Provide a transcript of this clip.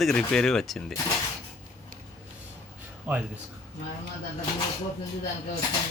Repair వచ్చింది. Oil తీసుకో. మా అమ్మ దాంట్లో పోతుంది, దానికి వచ్చింది.